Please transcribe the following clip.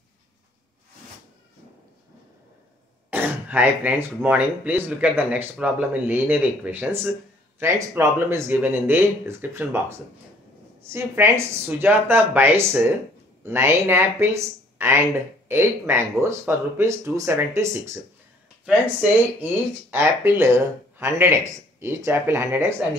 Hi friends, good morning. Please look at the next problem in linear equations. Friends, problem is given in the description box. See friends, Sujata buys 9 apples and 8 mangoes for rupees 276. Friends, say each apple 100x, each apple 100x and